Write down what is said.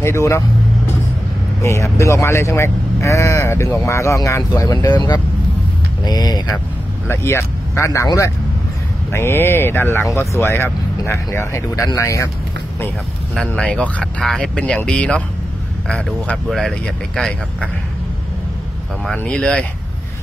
ให้ดูเนาะ นี่ครับดึงออกมาเลยช่างแม็ก ดึงออกมาก็งานสวยเหมือนเดิมครับ นี่ครับละเอียดด้านหลังด้วย นี่ด้านหลังก็สวยครับนะเดี๋ยวให้ดูด้านในครับนี่ครับด้านในก็ขัดทาให้เป็นอย่างดีเนาะ ดูครับดูรายละเอียดใกล้ๆครับ ประมาณนี้เลย